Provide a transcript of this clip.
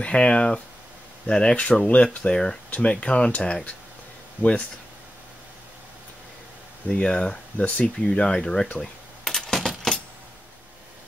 Have that extra lip there to make contact with the CPU die directly.